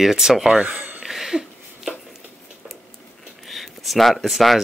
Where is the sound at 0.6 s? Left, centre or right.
Right.